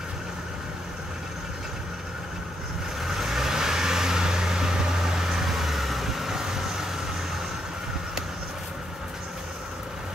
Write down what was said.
(no speech)